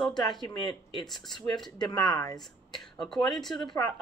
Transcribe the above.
Document its swift demise. According to the